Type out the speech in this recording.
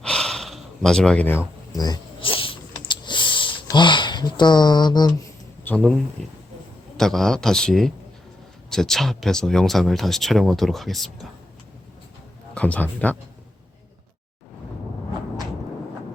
마지막이네요. 네. 일단은 저는 이따가 다시 제 차 앞에서 영상을 다시 촬영하도록 하겠습니다. 감사합니다.